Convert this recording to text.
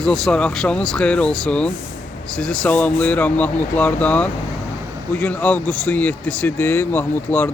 Dostlar, axşamınız xeyir olsun. Sizi salamlayıram Mahmudlardan. Bugün avqustun 7-sidir. Mahmudlarda.